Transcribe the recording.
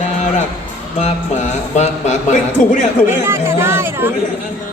น่ารักมากหมามากหมากหมา เฮ้ยถูกปะเนี่ยถูกปะเนี่ย ไม่น่าจะได้นะ ถูกปะเนี่ย